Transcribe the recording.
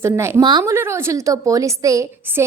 మామూలు రోజులతో పోలిస్తే.